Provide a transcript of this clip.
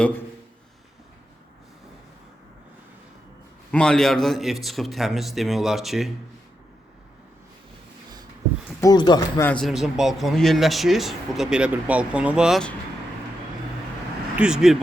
Malyardan ev çıxıb təmiz demək olar ki. Burada mənzilimizin balkonu yerləşir. Burada belə bir balkonu var. Düz bir.